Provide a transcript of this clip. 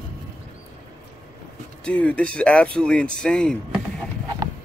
Dude, this is absolutely insane.